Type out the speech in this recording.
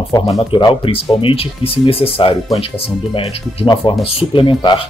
Forma natural, principalmente, e, se necessário, com a indicação do médico, de uma forma suplementar.